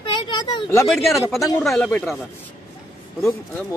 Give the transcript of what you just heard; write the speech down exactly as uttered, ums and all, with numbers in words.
लपेट क्या रहा था? पतंग उड़ रहा है, लपेट रहा था। रुक।